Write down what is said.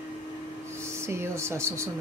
See you sa susunod.